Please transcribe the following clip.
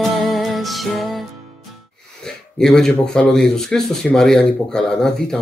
Niech będzie pochwalony Jezus Chrystus i Maryja Niepokalana. Witam.